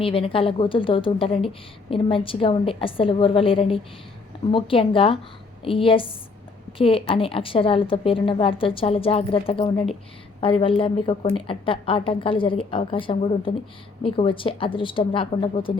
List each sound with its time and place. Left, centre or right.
0.0 s a woman's voice: left